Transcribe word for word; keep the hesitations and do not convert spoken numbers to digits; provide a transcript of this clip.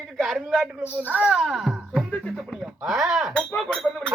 கருங்காட்டுக்குள்ள போகுது. சொந்த சித்தப்பனியா? ஆ. முப்பா கோடி பிறந்தபடி.